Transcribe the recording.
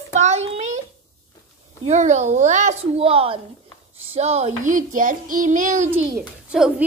Find me, you're the last one. So you get immunity. So.